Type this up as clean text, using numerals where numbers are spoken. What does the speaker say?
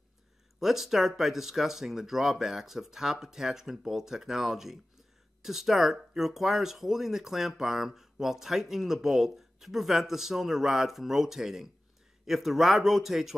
Let's start by discussing the drawbacks of top attachment bolt technology. To start, it requires holding the clamp arm while tightening the bolt to prevent the cylinder rod from rotating. If the rod rotates